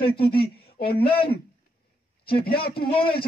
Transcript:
tudi او نن چې بیا تو وویل.